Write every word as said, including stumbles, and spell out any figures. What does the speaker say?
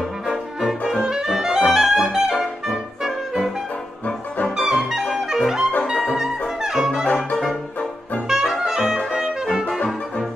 (no speech)